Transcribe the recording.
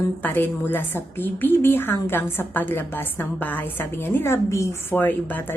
Pa rin mula sa PBB hanggang sa paglabas ng bahay. Sabi nga nila, Big Four, iba.